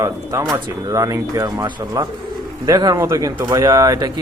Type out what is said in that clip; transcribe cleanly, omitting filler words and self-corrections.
দামাচিন running pair মাশাআল্লাহ, দেখার মতো কিন্তু। ভাইয়া এটা কি?